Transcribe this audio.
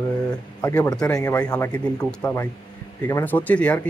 आगे बढ़ते रहेंगे भाई। हालांकि दिल टूटता भाई, ठीक है। मैंने सोची थी यार कि।